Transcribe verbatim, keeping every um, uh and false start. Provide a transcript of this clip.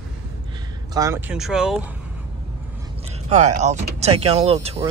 Climate control. All right, I'll take you on a little tour.